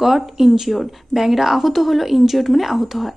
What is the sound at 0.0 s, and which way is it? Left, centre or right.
A woman's voice, centre.